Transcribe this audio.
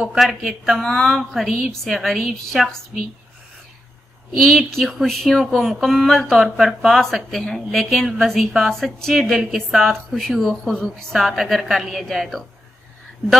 करके तमाम गरीब से गरीब शख्स भी ईद की खुशियों को मुकम्मल तौर पर पा सकते हैं, लेकिन वजीफ़ा सच्चे दिल के साथ खुशू व खुज़ू के साथ अगर कर लिया जाए तो।